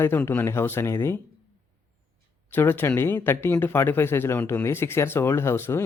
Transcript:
అయితే ఉంటుందండి హౌస్ అనేది. చూడొచ్చండి, 30 x 45 సైజులో ఉంటుంది. 6 years old house.